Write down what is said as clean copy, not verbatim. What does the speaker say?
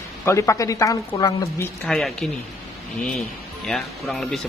Kalau dipakai di tangan kurang lebih kayak gini. Nih ya, kurang lebih.